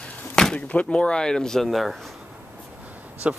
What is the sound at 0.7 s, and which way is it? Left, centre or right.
Speech, left.